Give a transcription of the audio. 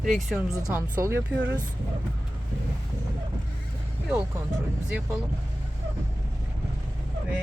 Direksiyonumuzu tam sol yapıyoruz. Yol kontrolümüzü yapalım. Ve